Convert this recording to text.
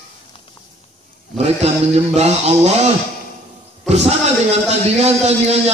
Mereka menyembah Allah bersama dengan tandingan-tandingannya.